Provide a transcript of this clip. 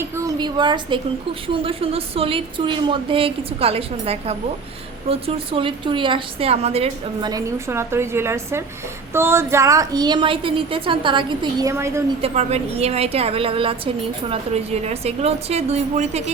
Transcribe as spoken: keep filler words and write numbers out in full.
আলাইকুম ভিউয়ার্স, দেখুন খুব সুন্দর সুন্দর সলিড চুড়ির মধ্যে কিছু কালেকশন দেখাবো। প্রচুর সলিড চুড়ি আসছে আমাদের মানে নিউ সোনাতরী জুয়েলার্সের। তো যারা ইএমআইতে নিতে চান তারা কিন্তু ইএমআইতেও নিতে পারবেন, ইএমআইটা অ্যাভেলেবেল আছে নিউ সোনাতরী জুয়েলার্স। এগুলো হচ্ছে দুই ভরি থেকে।